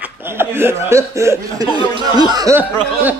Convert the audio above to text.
Give me a mirror. Give me a little mirror.